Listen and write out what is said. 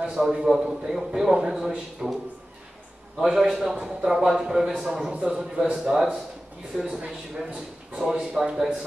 Saúde de Iguatu tenham pelo menos um extintor. Nós já estamos com um trabalho de prevenção junto às universidades. Infelizmente tivemos que solicitar a interdição.